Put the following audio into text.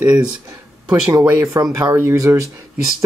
Is pushing away from power users. You still